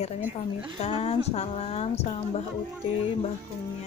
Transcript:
Akhirnya pamitan, salam sama Mbah Uti, Mbah Kungnya.